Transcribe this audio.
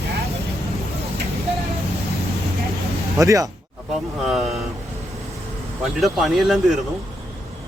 മതിയാ? അപ്പം വണ്ടിയുടെ പണിയെല്ലാം തീർന്നു.